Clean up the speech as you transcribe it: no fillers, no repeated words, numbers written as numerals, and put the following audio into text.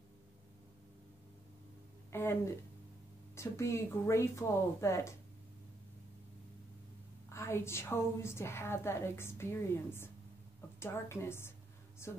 And to be grateful that I chose to have that experience of darkness so